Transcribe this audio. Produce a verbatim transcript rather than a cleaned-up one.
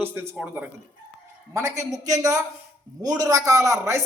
తెలుసుకోవడం జరుగుతుంది. మనకి ముఖ్యంగా మూడు రకాల రైస్.